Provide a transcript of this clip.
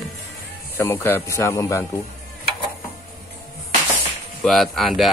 Semoga bisa membantu buat Anda.